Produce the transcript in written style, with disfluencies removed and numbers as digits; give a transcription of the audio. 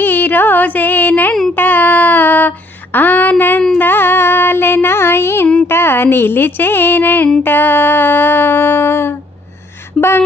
రోజేనంట, ఆనందాలే నా ఇంట నిలిచేనంట.